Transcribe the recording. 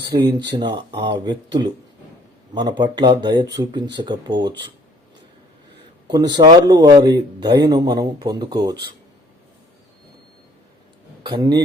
ఆశ్రయించిన ఆ వ్యక్తులు మన పట్ల దయ చూపించకపోవచ్చు. కొన్నిసార్లు వారి దయను మనం పొందుకోవచ్చు. కన్నీ.